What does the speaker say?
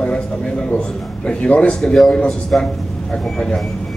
Gracias también a los regidores que el día de hoy nos están acompañando.